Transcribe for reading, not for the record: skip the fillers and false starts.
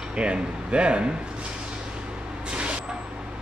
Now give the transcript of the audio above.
And then